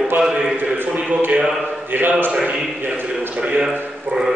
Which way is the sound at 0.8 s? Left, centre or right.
Right.